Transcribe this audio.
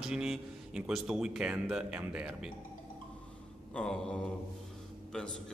In questo weekend è un derby. No, penso che